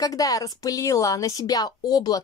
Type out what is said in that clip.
Когда я распылила на себя облако